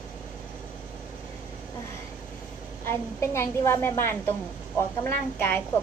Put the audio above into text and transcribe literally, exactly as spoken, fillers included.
อันเป็นหยังที่ว่าแม่บ้านต้องออกกำลังกายควบ